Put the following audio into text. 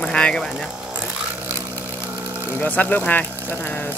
2 các bạn nhé. Dùng cho sắt lớp 2, sắt.